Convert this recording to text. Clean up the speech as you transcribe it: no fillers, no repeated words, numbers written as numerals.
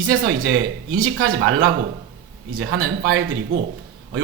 Git에서 이제 인식하지 말라고 이제 하는 파일들이고.